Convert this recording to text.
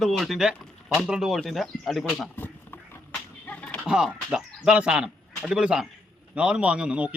വോൾട്ടിന്റെ 12 വോൾട്ടിന്റെ അടിപൊളി സാധനം. ആ, ഇതാണ് സാധനം, അടിപൊളി സാധനം. ഞാനും വാങ്ങി ഒന്ന് നോക്കി.